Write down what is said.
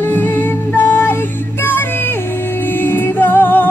Lindo y querido.